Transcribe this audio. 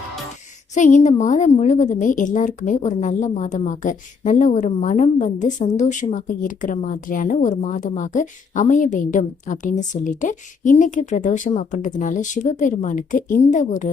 so இந்த மாதம் முழுவதுமே எல்லாருக்குமே ஒரு நல்ல மாதமாக, நல்ல ஒரு மனம் வந்து சந்தோஷமாக இருக்கிற மாதிரியான ஒரு மாதமாக அமைய வேண்டும் அப்படின்னு சொல்லிட்டு இன்னைக்கு பிரதோஷம் அப்படின்றதுனால சிவபெருமானுக்கு இந்த ஒரு